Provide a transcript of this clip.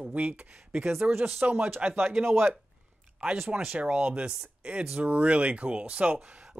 Week because there was just so much. I thought, you know what? I just want to share all of this. It's really cool. So